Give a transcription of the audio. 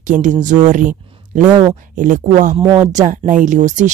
Wikendi nzuri. Leo ilikuwa moja na ilihusisha.